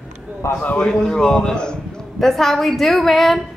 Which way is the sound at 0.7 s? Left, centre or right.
Left.